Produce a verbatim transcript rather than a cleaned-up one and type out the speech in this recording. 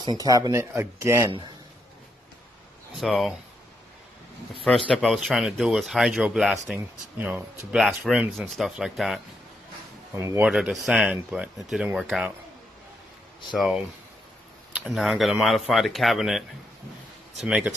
Cabinet again. So the first step I was trying to do was hydroblasting, you know, to blast rims and stuff like that and water the sand, but it didn't work out. So now I'm gonna modify the cabinet to make a